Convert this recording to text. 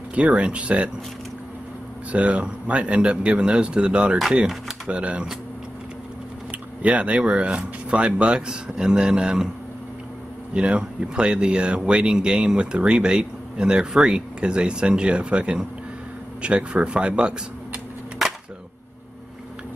GearWrench set. So might end up giving those to the daughter too. But yeah, they were $5, and then you know, you play the waiting game with the rebate, and they're free because they send you a fucking check for $5. So.